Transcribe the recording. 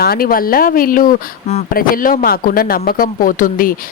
దానివల్ల వీళ్ళు ప్రజల్లో మాకున్న నమ్మకం పోతుంది.